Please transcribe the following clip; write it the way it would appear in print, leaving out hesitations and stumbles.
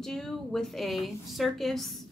Do with a circus.